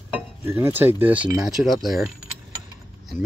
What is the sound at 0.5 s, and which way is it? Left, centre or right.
Speech, centre.